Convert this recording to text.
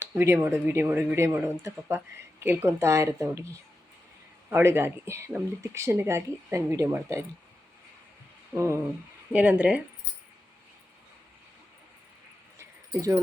Video ಮಾಡು, video ಮಾಡು, video ಮಾಡು ಅಂತ ಪಾಪ ಕೇಳ್ಕೊತಾ ಇರುತ್ತೆ ಹುಡುಗಿ. ಅವಳಿಗಾಗಿ, ನಮ್ಮ ಲಿತಿಕ್ಷನಿಗಾಗಿ ನಾನು ವೀಡಿಯೋ ಮಾಡ್ತಾಯಿದ್ದೀನಿ. ಏನಂದರೆ ನಿಜವಾಗ್ಲೂ.